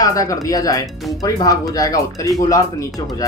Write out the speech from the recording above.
आधा कर दिया जाए तो ऊपरी भाग हो जाएगा उत्तरी गोलार्ध, नीचे हो जाएगा।